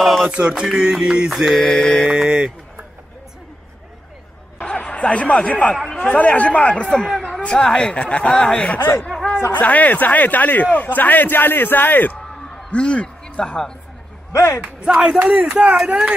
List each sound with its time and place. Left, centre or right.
0.0 s music: centre
0.3 s music: right
0.7 s speech: centre
1.3 s mantra: centre
2.1 s music: right
4.6 s a sound: left
4.9 s speech: left
8.6 s speech: left
12.4 s a sound: centre
14.3 s speech: left
14.6 s speech: centre